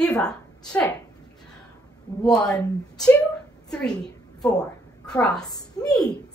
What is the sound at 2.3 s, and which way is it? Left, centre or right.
Speech, centre.